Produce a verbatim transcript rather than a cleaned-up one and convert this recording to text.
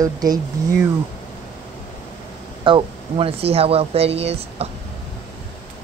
Debut. Oh, you wanna see how well fed he is? Oh.